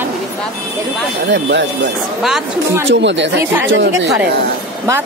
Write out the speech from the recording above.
अरे बस बस, बात सुनो, खींचो मत ऐसा, खींचो नहीं। बात।